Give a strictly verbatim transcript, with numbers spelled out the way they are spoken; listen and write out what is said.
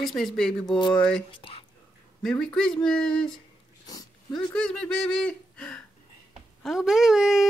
Christmas, baby boy. Merry Christmas. Merry Christmas, baby. Oh, baby.